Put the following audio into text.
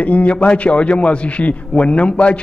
In ya ɓaci a wajen masu shi, wannan ɓaci.